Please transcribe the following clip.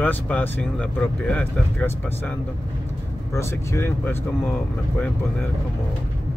Trespassing, la propiedad, estás traspasando. Prosecuting, pues como me pueden poner como.